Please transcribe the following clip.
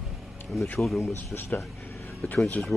And the children was just, the twins just